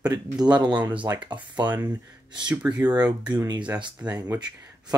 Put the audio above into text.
But it, let alone is like a fun superhero Goonies-esque thing, which,